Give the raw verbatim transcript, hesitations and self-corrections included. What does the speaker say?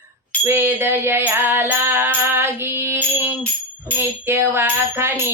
वेद जया लागी नित्य वाखानी.